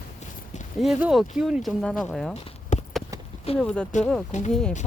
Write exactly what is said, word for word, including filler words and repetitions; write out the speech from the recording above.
얘도 기운이 좀 나나 봐요. 전에보다 더 공이.